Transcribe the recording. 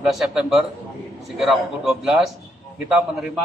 September, sekira pukul 12, kita menerima.